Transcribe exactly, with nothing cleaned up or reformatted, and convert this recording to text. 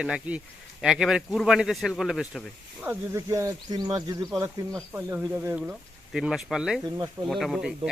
নাকি একেবারে কুরবানিতে সেল করলে বেস্ট হবে? না, যদি কি তিন মাস যদি পালে, তিন মাস পারলে হয়ে যাবে এগুলো। তিন মাস পারলে তিন মাস পারলে মোটামুটি।